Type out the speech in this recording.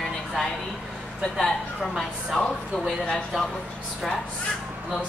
And anxiety, but that for myself, the way that I've dealt with stress most